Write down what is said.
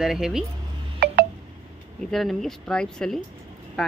Heavy. ಈ ಥರ ನಿಮಗೆ ಸ್ಟ್ರೈಪ್ಸಲ್ಲಿ.